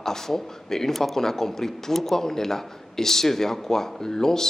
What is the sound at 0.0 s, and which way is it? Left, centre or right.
Speech, centre.